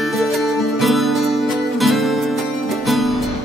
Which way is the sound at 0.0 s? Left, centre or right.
Centre.